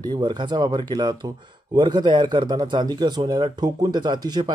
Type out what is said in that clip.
वरखाचा वापर केला जातो. वरख तयार करताना चांदी किंवा सोन्याला ठोकून त्याचा अतिशय.